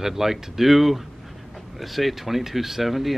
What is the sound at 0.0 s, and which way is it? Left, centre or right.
Speech, centre.